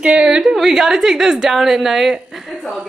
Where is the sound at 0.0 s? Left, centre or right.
Right.